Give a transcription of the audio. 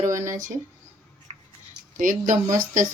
કરવાના છે. તો એકદમ મસ્ત.